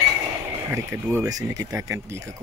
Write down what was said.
Hari kedua biasanya kita akan pergi ke